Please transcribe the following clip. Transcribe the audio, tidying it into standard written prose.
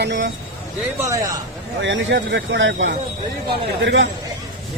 నువ్వు జై బాలయ్య. ఎన్ని చేతులు పెట్టుకోండి అయిపో. తిరుగా.